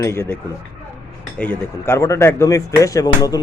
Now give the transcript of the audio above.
এই যে দেখুন, এই যে দেখুন, কার্বোরেটরটা একদমই ফ্রেশ এবং নতুন।